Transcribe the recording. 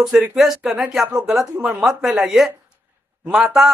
से रिक्वेस्ट करना है कि आप लोग गलत ह्यूमर मत फैलाइए। माता।